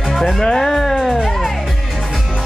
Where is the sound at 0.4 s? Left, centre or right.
Centre.